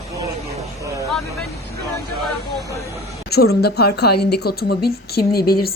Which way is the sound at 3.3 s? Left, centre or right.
Left.